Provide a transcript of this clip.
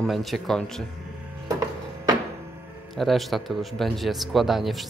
Momencie kończy. Reszta to już będzie składanie.